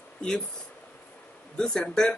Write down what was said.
If this entire